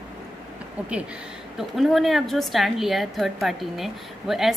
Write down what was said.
okay, तो उन्होंने अब जो स्टैंड लिया है थर्ड पार्टी ने, वो